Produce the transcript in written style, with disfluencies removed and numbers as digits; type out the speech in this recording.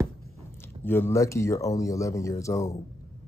You're lucky you're only 11 years old.